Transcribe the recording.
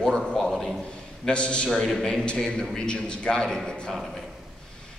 Water quality necessary to maintain the region's guiding economy.